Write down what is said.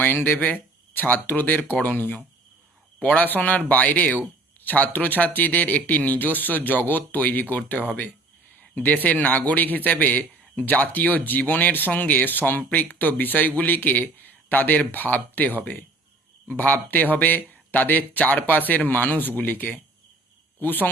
Point দেবে ছাত্রদের করণীয়। পড়াশোনার বাইরেও ছাত্রছাত্রীদের একটি নিজস্ব জগৎ তৈরি করতে হবে। দেশের নাগরিক হিসেবে জাতীয় জীবনের সঙ্গে সম্পৃক্ত বিষয়গুলিকে তাদের ভাবতে হবে, ভাবতে হবে তাদের চারপাশের মানুষগুলিকে।